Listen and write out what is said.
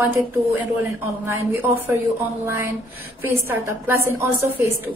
Wanted to enroll in online, we offer you online free startup class and also face-to.